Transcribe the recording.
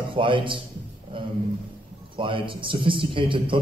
Quite sophisticated.